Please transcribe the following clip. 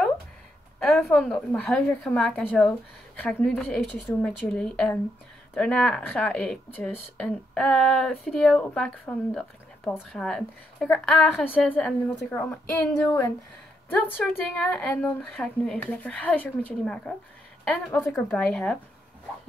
Van dat ik mijn huiswerk ga maken en zo. Ga ik nu dus eventjes doen met jullie. En daarna ga ik dus een video opmaken van dat ik naar bad ga. En lekker aan ga zetten en wat ik er allemaal in doe en dat soort dingen. En dan ga ik nu even lekker huiswerk met jullie maken. En wat ik erbij heb.